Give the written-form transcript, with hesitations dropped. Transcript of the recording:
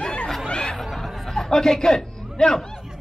Okay, good. Now,